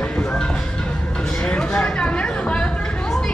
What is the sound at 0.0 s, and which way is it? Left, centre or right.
Music, centre.